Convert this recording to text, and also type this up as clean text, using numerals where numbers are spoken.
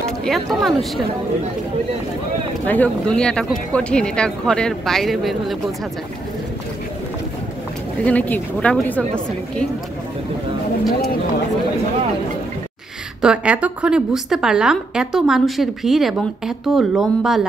এত মানুষ কেন? যাই হোক, দুনিয়াটা খুব কঠিন, এটা ঘরের বাইরে বের হলে বোঝা যায়। এখানে কি ভোটাভুটি চলতেছে নাকি? তো এতক্ষণে বুঝতে পারলাম এত মানুষের ভিড় এবং এত লম্বা।